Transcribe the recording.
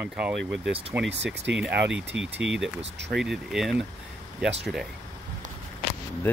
Roncalli with this 2016 Audi TT that was traded in yesterday.